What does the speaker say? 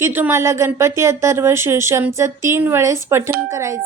की तुम्हाला गणपती अथर्व शीर्षमचं 3 वेळेस पठण करायचं.